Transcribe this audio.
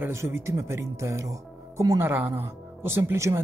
Le sue vittime per intero, come una rana, o semplicemente.